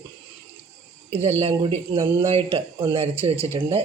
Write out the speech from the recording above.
ഇതെല്ലാം കൂടി നന്നായിട്ട് ഒന്ന് അരച്ച് വെച്ചിട്ടുണ്ട്.